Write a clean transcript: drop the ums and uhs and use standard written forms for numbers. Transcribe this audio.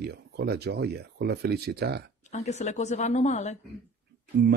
Con la gioia, con la felicità. Anche se le cose vanno male. Ma